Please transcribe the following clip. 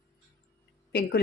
పెంకులు.